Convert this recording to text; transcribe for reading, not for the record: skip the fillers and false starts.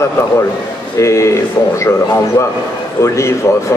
La parole. Et bon, je renvoie au livre.